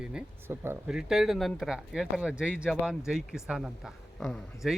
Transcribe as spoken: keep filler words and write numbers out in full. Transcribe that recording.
Super. Retired ನಂತರ ಹೇಳ್ತಾರಲ್ಲ, ಜೈ ಜವಾನ್ ಜೈ ಕಿಸಾನ್ ಅಂತ. ಹಾಂ. ಜೈ.